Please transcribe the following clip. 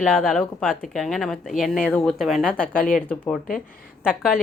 இல்லாத அளவுக்கு பார்த்துக்கோங்க. நம்ம எண்ணெய் எதுவும் ஊற்ற வேண்டாம். தக்காளி எடுத்து போட்டு தக்காளி.